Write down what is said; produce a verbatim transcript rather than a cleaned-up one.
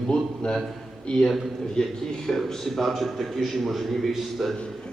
Майбутнє і в яких всі бачать такі ж і можливість.